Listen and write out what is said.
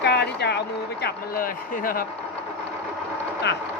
กล้าที่จะเอามือไปจับมันเลยนะครับ อ่ะ